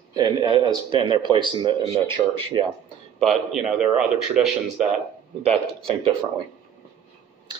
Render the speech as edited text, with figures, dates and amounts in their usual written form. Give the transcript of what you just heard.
And as in their place in the church, yeah. But, you know, there are other traditions that think differently.